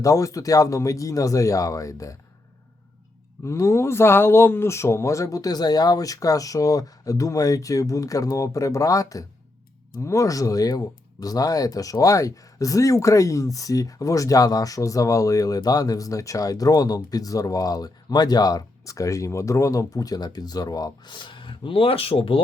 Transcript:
Да, ось тут явно медійна заява йде. Ну, загалом, ну що, може бути заявочка, що думають бункерного прибрати? Можливо. Знаєте, що ай, злі українці вождя нашого завалили, да, невзначай, дроном підзорвали. Мадяр, скажімо, дроном Путіна підзорвав. Ну, а що, було?